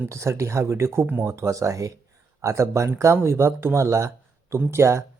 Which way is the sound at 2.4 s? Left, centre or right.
Right.